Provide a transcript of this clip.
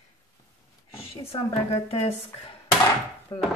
Și să-mi pregătesc.